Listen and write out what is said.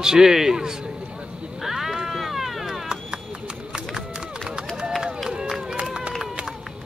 Jeez.